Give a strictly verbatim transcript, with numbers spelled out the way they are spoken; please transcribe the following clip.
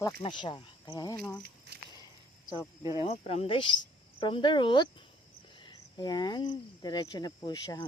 Na siya. Kaya yun, oh. So, biro mo, from the, from the root, ayan, diretso na po siya.